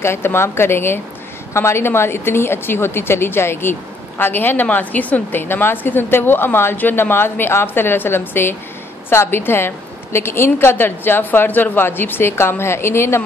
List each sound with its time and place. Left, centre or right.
0.0 s a woman's voice: left